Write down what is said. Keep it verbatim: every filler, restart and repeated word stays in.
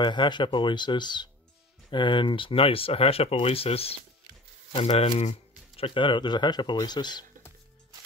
A Hashep Oasis, and nice, a Hashep Oasis, and then check that out, there's a Hashep Oasis.